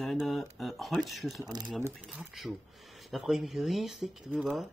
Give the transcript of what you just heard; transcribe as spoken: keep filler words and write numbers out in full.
Kleiner äh, Holzschlüsselanhänger mit Pikachu. Da freue ich mich riesig drüber.